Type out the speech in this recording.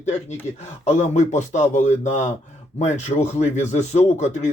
Техніки, але ми поставили на менш рухливі ЗСУ, котрі